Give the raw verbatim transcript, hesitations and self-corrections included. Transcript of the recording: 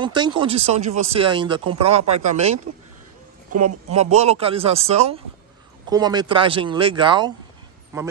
Não tem condição de você ainda comprar um apartamento com uma, uma boa localização, com uma metragem legal, uma